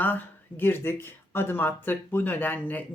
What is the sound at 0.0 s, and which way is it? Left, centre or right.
Speech, left.